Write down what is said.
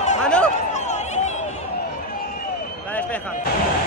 Manu. La despejan.